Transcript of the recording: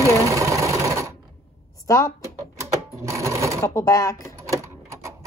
Here. Stop. Couple back.